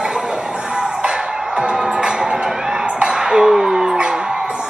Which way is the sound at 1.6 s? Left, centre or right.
Right.